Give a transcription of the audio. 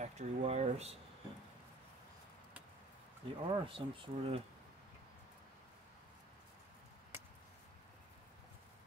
Factory wires. They are some sort of